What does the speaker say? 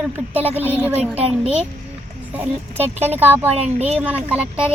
పిట్టలకు నీళ్ళు పెట్టండి, చెట్లని కాపాడండి. మనం కలెక్టర్.